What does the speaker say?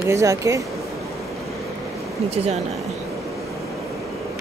आगे जाके नीचे जाना है।